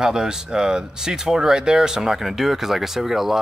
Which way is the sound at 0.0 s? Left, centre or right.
Centre.